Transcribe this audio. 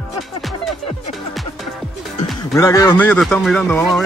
Mira que los niños te están mirando, vamos a ver.